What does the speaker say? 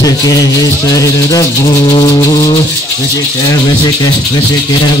Você quer sair do amor, você quer, você quer, você quer.